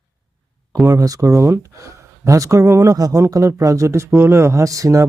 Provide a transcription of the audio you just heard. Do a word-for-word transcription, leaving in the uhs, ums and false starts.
কুমাৰ ভাস্কৰ বৰ্মন। ভাস্কৰ বৰ্মনৰ শাসনকালত প্ৰাগজ্যোতিষপুৰলৈ অহা চীনা।